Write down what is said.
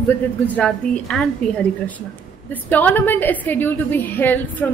Vidit Gujrathi and P. Harikrishna. This tournament is scheduled to be held from